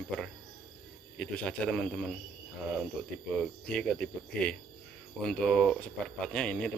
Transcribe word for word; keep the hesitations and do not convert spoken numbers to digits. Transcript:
Itu saja teman-teman, e, untuk tipe G ke tipe G. Untuk spare partnya ini.